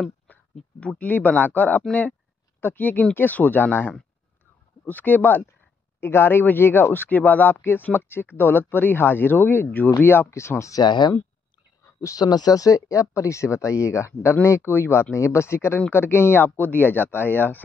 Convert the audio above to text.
पुटली बनाकर अपने तकिए के नीचे सो जाना है। उसके बाद 11 बजेगा, उसके बाद आपके समक्ष एक दौलत परी हाजिर होगी। जो भी आपकी समस्या है उस समस्या से या परी से बताइएगा, डरने की कोई बात नहीं है, वशीकरण करके ही आपको दिया जाता है यह।